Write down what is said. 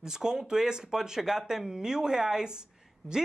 Desconto esse que pode chegar até R$ 1.000 de